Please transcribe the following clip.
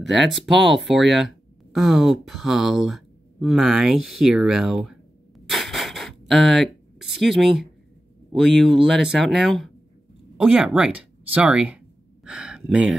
That's Paul for ya. Oh, Paul, my hero. Excuse me. Will you let us out now? Oh yeah, right. Sorry. Man.